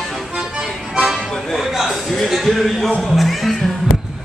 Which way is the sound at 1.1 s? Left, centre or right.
Centre.